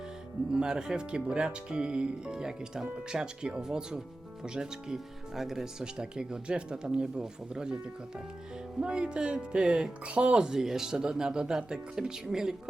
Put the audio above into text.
Marchewki, buraczki, jakieś tam krzaczki owoców, porzeczki, agres, coś takiego. Drzew to tam nie było w ogrodzie, tylko tak. No i te kozy jeszcze na dodatek, gdybyśmy mieli.